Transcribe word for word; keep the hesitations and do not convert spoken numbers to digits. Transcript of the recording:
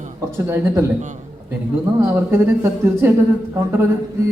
കുറച്ച് കഴിഞ്ഞിട്ടല്ലേ. അപ്പൊ എനിക്ക് തോന്നുന്നു അവർക്കെതിരെ ത- തീർച്ചയായിട്ടും ഒരു കൗണ്ടർ ഒരു.